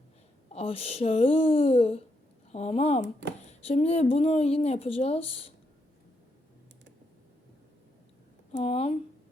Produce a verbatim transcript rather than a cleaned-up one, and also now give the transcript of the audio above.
Aşağı. Tamam. Şimdi bunu yine yapacağız. Tamam.